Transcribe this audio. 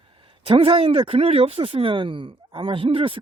정상인데 그늘이 없었으면 아마 힘들었을.